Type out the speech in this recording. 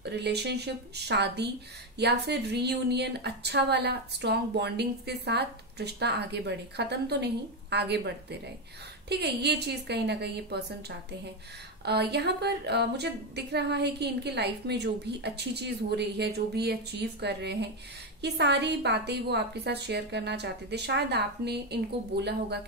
Relationship, शादी या फिर रीयूनियन, अच्छा वाला स्ट्रॉन्ग बॉन्डिंग के साथ रिश्ता आगे बढ़े, खत्म तो नहीं, आगे बढ़ते रहे, ठीक है। ये चीज कहीं ना कहीं ये पर्सन चाहते हैं। यहाँ पर मुझे दिख रहा है कि इनके लाइफ में जो भी अच्छी चीज हो रही है, जो भी ये अचीव कर रहे हैं, ये सारी बातें वो आपके साथ शेयर करना चाहते थे। शायद आपने इनको बोला होगा।